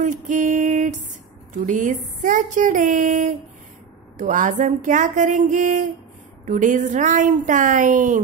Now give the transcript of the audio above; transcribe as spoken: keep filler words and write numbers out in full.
Kids, today is Saturday. तो आज हम क्या करेंगे? Today is rhyme time.